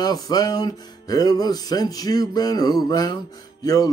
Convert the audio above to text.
I found ever since you've been around. Your